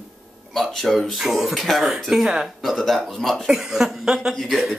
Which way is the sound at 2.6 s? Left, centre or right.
Centre.